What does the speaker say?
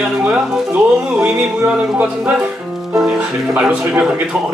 하는 거야? 너무 의미 부여하는 것 같은데? 아니야, 이렇게 말로 설명하는 게 더.